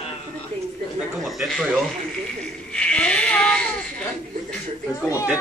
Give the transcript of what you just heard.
Estoy como teto yo. Estoy como teto.